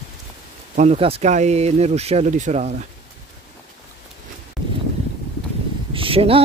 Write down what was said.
Quando cascai nel ruscello di Sorara. Scenario.